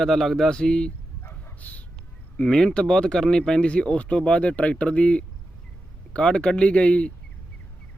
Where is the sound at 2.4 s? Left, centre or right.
Centre.